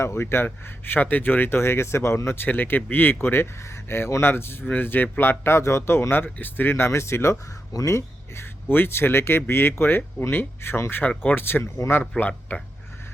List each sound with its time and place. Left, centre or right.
0.0 s speech: left
7.7 s speech: left
12.1 s speech: centre
12.5 s speech: left